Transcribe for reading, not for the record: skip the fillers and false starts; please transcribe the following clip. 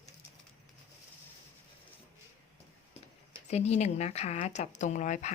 เส้นที่1นะคะ จับตรงรอยพั